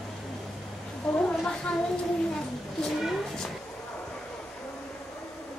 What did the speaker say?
We gaan nu naar binnen.